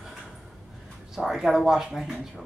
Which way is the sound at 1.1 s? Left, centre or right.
Centre.